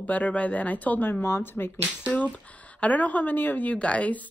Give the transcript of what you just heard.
Better by then. I told my mom to make me soup. I don't know how many of you guys